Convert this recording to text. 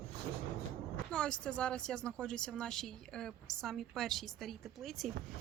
Ну, ось це зараз я знаходжуся в нашій самій першій старій теплиці.